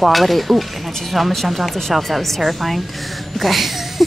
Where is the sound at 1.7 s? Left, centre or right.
Centre.